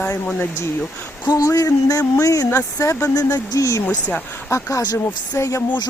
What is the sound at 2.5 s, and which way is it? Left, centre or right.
Speech, left.